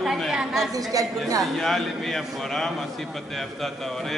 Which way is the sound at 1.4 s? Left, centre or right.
Centre.